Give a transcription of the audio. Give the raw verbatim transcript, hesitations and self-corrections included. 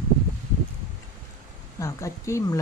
เราก็จิ้ม